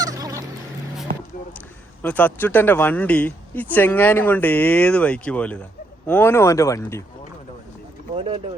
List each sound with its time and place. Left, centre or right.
0.0 s fowl: centre
2.0 s speech: centre
8.1 s speech: right